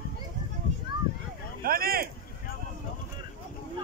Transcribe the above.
Дани!